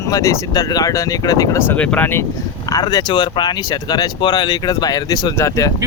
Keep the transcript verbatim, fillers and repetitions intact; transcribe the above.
मध्ये सिद्धार्थ गार्डन, इकडं तिकडं सगळे प्राणी, अर्ध्याच्या वर प्राणी शेतकऱ्याच्या पोराला इकडेच बाहेर दिसून जाते.